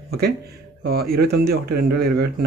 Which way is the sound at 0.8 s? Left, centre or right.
Right.